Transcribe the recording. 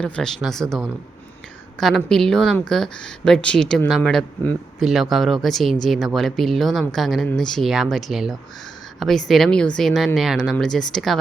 ഒരു ഫ്രഷ്നെസ് തോന്നും. കാരണം പില്ലോ നമുക്ക് ബെഡ്ഷീറ്റും നമ്മുടെ പില്ലോ കവറും ഒക്കെ ചേഞ്ച് ചെയ്യുന്ന പോലെ പില്ലോ നമുക്ക് അങ്ങനെ ഒന്നും ചെയ്യാൻ പറ്റില്ലല്ലോ. അപ്പോൾ ഈ സ്ഥിരം യൂസ് ചെയ്യുന്നത് തന്നെയാണ്. നമ്മൾ ജസ്റ്റ് കവർ.